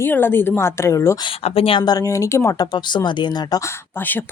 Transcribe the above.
ഉള്ളത് ഇത് മാത്രമേ ഉള്ളൂ. അപ്പം ഞാൻ പറഞ്ഞു എനിക്ക് മുട്ട പപ്സ് മതിയെന്ന് കേട്ടോ. പക്ഷെ.